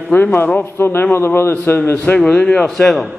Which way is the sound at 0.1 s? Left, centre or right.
Left.